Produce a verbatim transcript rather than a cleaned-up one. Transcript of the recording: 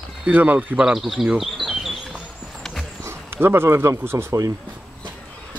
I za malutkich baranków, Iniu. Zobacz, one w domku są swoim.